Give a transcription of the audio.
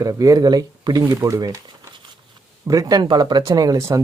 வேர்களை பிடுங்கி போடுவேன். பிரிட்டன் பல பிரச்சனைகளை.